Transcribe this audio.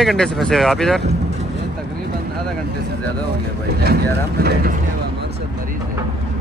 घंटे से फंसे हुए आप इधर? ये तकरीबन आधा घंटे से ज़्यादा हो गया भाई जान यार, हम लेडीज के हमारे साथ मरीज है।